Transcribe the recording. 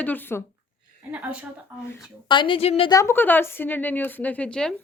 Dursun. Anne, aşağıda ağaç yok. Anneciğim, neden bu kadar sinirleniyorsun Efe'cim?